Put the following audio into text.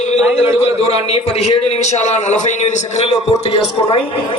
800 అడుగుల దూరాన్ని 17 నిమిషాల 48 సెకండ్లలో పూర్తి చేసుకున్నాయి.